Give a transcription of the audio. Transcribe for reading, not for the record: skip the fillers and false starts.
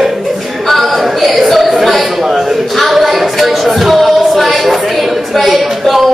Yeah, so it's like, I like the tall, light skinned, red bone.